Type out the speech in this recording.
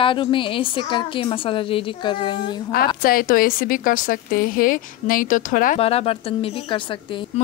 आलू में ऐसे करके मसाला रेडी कर रही हूँ। आप चाहे तो ऐसे भी कर सकते हैं, नहीं तो थोड़ा बड़ा बर्तन में भी कर सकते हैं।